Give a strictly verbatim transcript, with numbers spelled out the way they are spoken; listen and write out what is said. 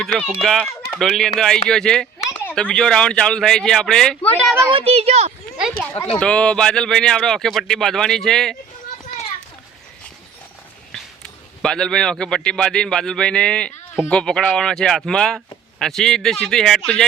મિત્રો, ફુગ્ગા ડોલની અંદર આવી ગયો છે. તો બીજો રાઉન્ડ ચાલુ થાય છે આપણે. મોટા બાબુ ત્રીજો. તો બાદલભાઈને આપણે ઓકે પટ્ટી બાંધવાની છે. બાદલભાઈને ઓકે પટ્ટી બાંધીને બાદલભાઈને ફુગ્ગો પકડાવવાનો છે હાથમાં અને સીધે સીધી હેડ તો જાય.